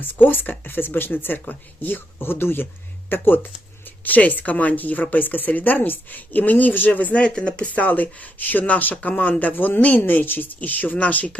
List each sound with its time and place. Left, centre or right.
0.0 s speech: left